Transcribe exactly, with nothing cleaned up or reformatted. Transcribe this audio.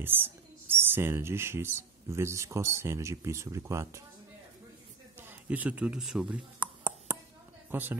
Seno de x vezes cosseno de π sobre quatro. Isso tudo sobre cosseno.